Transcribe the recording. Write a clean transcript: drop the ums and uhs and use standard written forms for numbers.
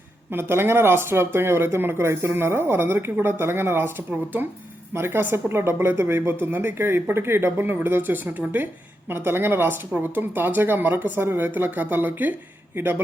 మన తెలంగాణ రాష్ట్ర వ్యాప్తంగా ఎవరైతే మనకు రైతులు ఉన్నారో వారందరికీ కూడా తెలంగాణ రాష్ట్ర ప్రభుత్వం మరి కాసేపట్లో డబ్బులు అయితే వేయబోతుందండి. ఇక ఇప్పటికే ఈ డబ్బులను విడుదల చేసినటువంటి మన తెలంగాణ రాష్ట్ర ప్రభుత్వం తాజాగా మరొకసారి రైతుల ఖాతాల్లోకి ఈ డబ్బులు.